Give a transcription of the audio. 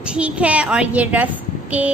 ठीक है। और ये रस्क के।